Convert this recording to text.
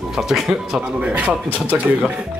ちゃっちゃ系、ちゃっちゃ系が。